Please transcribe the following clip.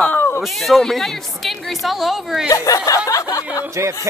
It was so mean. You got your skin grease all over it. JFK.